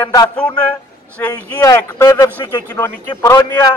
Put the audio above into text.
Ενταθούν σε υγεία, εκπαίδευση και κοινωνική πρόνοια.